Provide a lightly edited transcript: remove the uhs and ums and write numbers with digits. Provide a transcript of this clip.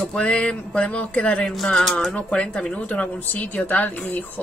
Podemos quedar en unos 40 minutos en algún sitio, tal. Y me dijo,